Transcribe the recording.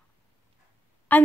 I'm